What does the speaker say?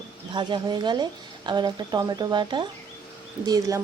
ভাজা হয়ে গেলে আবার একটা টমেটো বাটা দিয়ে দিলাম।